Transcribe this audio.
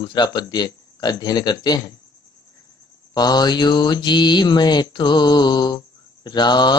दूसरा पद्य का अध्ययन करते हैं। पायो जी मैं तो।